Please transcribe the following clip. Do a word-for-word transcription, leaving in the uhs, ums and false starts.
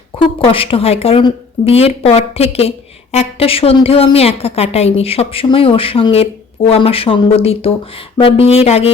খুব কষ্ট হয়, কারণ বিয়ের পর থেকে একটা সন্ধেও আমি একা কাটাইনি, সবসময় ওর সঙ্গে, ও আমার সঙ্গ দিত। বা বিয়ের আগে।